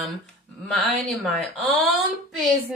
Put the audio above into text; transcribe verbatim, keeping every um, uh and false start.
Minding my own business.